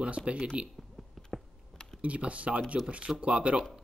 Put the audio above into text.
Una specie di passaggio verso qua, però.